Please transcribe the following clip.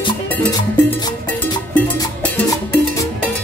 (no speech)